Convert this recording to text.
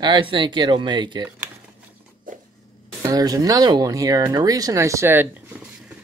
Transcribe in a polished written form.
I think it'll make it. Now there's another one here, and the reason I said